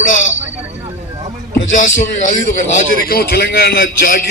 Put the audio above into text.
కూడా ప్రజాస్వామ్యం కాదు, ఇది ఒక రాజరికం. తెలంగాణ జాగీర్.